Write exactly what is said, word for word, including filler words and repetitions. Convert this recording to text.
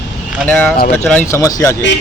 અને આ કચરાની સમસ્યા છે.